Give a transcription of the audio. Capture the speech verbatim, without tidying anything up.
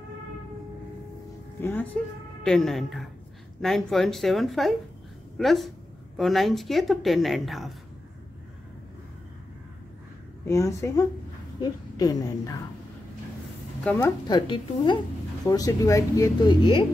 यहाँ से ten and half, nine point seven five plus पौना इंच किए तो ten and half, यहाँ से हम ये ten and half. Kamar thirty two है, फोर से डिवाइड किए तो एट।